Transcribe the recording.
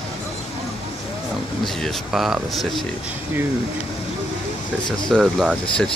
This is just part of the city. It's huge. It's the third largest city.